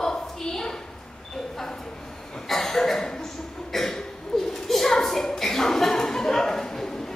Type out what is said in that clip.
Poftim? Șapte.